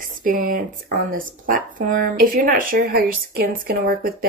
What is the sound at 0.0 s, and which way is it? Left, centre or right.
Speech, right.